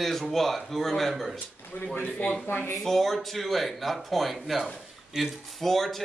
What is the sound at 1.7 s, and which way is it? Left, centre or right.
Speech, left.